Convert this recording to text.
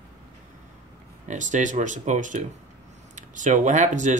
And it stays where it's supposed to. So what happens is